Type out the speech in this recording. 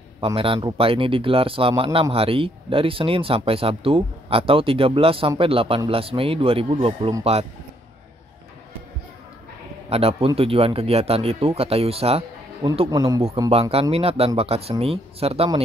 Pameran rupa ini digelar selama 6 hari dari Senin sampai Sabtu atau 13 sampai 18 Mei 2024. Adapun tujuan kegiatan itu, kata Yusa, untuk menumbuh kembangkan minat dan bakat seni serta.